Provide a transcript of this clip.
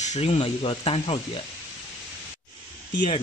实用的一个单套结。第二。